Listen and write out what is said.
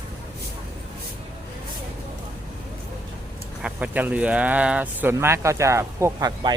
ผักก็จะเหลือส่วนมากก็จะพวกผักใบ